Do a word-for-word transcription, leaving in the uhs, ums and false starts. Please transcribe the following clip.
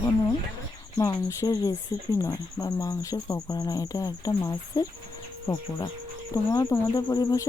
কোনো মাংসের রেসিপি নয় বা মাংসের পকোড়া নয়, এটা একটা মাছের পকোড়া। তোমরা তোমাদের পরিভাষায়।